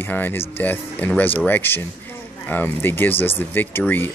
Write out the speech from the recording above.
Behind his death and resurrection that gives us the victory.